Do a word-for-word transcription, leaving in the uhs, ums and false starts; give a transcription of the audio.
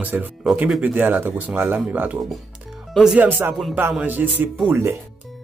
Sèl fwa. Lè w kenbe pete a la tankou son alam, li pa twò bon. Onzyèm sa pou n pa manje se poulè.